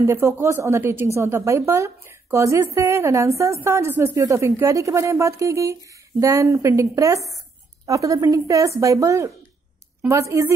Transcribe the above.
They focus on the teachings on the Bible. Causes थे, renaissance था जिसमें spirit of inquiry के बारे में बात की गई। Then printing press, after the printing press Bible was easy.